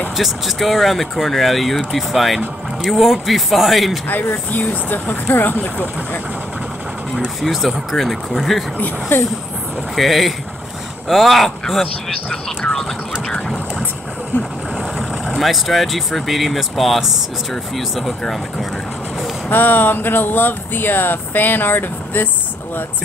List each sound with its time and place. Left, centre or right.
0.2 s speech: centre
4.1 s speech: left
7.9 s speech: centre
8.7 s speech: left
9.9 s speech: centre
15.3 s speech: centre
19.5 s speech: left